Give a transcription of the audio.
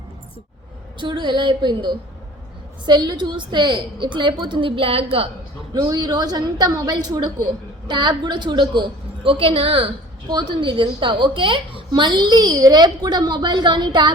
చూడు ఎలా అయిపోయిందో. సెల్లు చూస్తే ఇట్లా అయిపోతుంది బ్లాక్గా. నువ్వు ఈ రోజంతా మొబైల్ చూడకు, ట్యాబ్ కూడా చూడకు, ఓకేనా? పోతుంది ఇదంతా, ఓకే? మళ్ళీ రేపు కూడా మొబైల్ కానీ ట్యాబ్.